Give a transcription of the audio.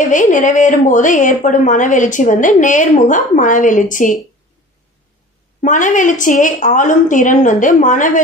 தேவை நிறைவேறும் போது ஏற்படும் மனவெழுச்சி வந்து நேர்முக மனவெழுச்சி. மனவெழுச்சியை ஆளும் திறன் வந்து.